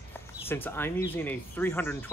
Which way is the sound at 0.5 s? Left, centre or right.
Centre.